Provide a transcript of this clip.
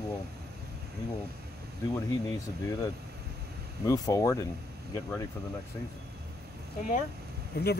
He will do what he needs to do to move forward and get ready for the next season. One more? I've never.